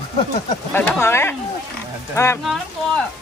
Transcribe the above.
Rất ngon á. Ngon lắm cô.